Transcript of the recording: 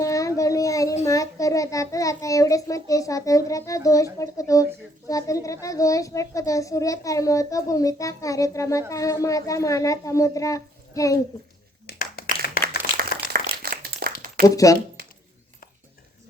महान बनूया आणि मात करूया. जाता जाता एवढेच म्हणते, स्वातंत्र्याचा ध्वज फडकतो, स्वातंत्र्याचा ध्वज फडकतो, सूर्य तळमळतो भूमीचा. कार्यक्रमाचा हा माझा मानाचा मुद्रा. Thank you. खूप छान.